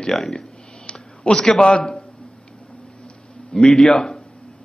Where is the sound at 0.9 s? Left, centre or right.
Left.